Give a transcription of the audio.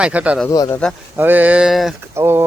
ખટારા ધોવાતા હતા. હવે.